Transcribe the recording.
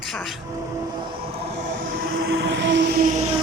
ค่ะ